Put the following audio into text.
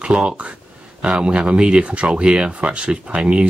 Clock. We have a media control here for actually playing music.